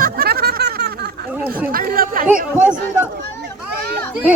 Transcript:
안녕하세요. 네, 고맙습니다. 네.